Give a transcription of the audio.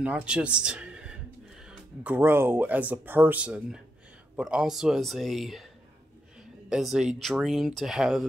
Not just grow as a person, but also as a dream to have.